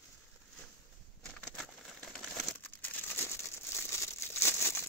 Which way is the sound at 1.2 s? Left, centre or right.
Centre.